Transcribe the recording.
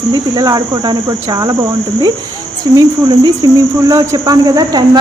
పిల్లలు ఆడుకోవడానికి కూడా చాలా బాగుంటుంది. స్విమ్మింగ్ పూల్ ఉంది. స్విమ్మింగ్ పూల్లో చెప్పాను కదా, 10.